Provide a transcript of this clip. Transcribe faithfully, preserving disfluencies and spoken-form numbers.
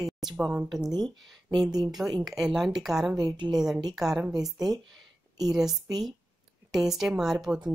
Taste బాగుంటుంది. నేను దీంట్లో ఇంకా ఎలాంటి కారం వేయట్లేదండి. కారం వేస్తే ఈ రెసిపీ టేస్టే మారిపోతుంది.